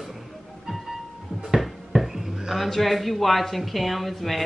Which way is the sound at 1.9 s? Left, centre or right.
Centre.